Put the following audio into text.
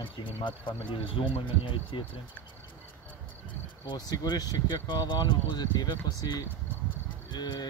Jeni më të familiarizuar me njëri tjetrin? Po sigurisht që kjo ka edhe anën pozitive, pasi.